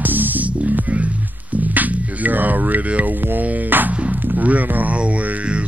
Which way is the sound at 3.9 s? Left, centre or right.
Right.